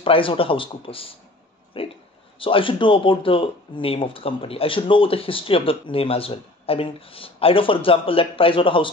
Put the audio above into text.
PricewaterhouseCoopers, right? So I should know about the name of the company. I should know the history of the name as well. I mean, I know, for example, that